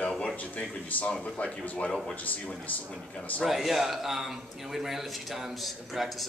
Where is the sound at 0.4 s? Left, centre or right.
Left.